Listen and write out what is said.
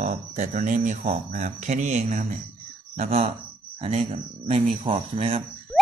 แต่ตัวนี้มีขอบนะครับ แค่นี้เองนะครับเนี่ย แล้วก็อันนี้ก็ไม่มีขอบใช่ไหมครับ